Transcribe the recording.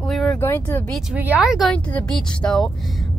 We were going to the beach. We are going to the beach though.